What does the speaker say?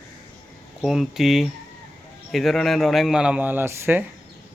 খুন্তি, এই ধরনের অনেক মালামাল আছে।